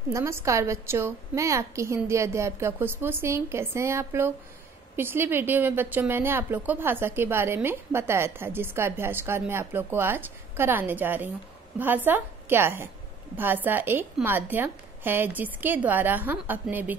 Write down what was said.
नमस्कार बच्चों, मैं आपकी हिंदी अध्यापिका खुशबू सिंह। कैसे हैं आप लोग? पिछली वीडियो में बच्चों मैंने आप लोग को भाषा के बारे में बताया था, जिसका अभ्यास कार्य मैं आप लोग को आज कराने जा रही हूँ। भाषा क्या है? भाषा एक माध्यम है जिसके द्वारा हम अपने